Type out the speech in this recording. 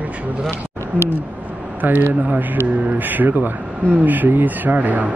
吃的不大。大约的话是10个吧，11、12的样子。